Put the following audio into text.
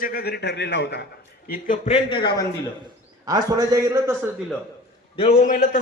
का घरी ठरलेला होता. इतकं प्रेम त्या गावाने दिलं. आज सोलाजागीरला तसंच दिलं, देळगोमेला.